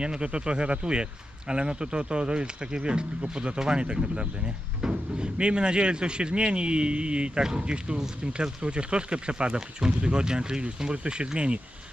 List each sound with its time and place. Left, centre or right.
0.0 s speech: right